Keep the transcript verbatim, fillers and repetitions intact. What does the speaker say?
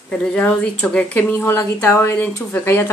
Pero ya os he dicho que es que mi hijo le ha quitado el enchufe que hay atrás.